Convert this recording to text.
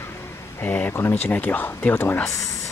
この道の駅を出ようと思います。